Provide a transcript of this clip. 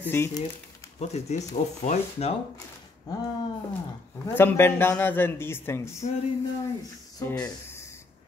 See? Here. What is this? Off white now? Ah, some nice. Bandanas and these things. Very nice. Socks. Yes.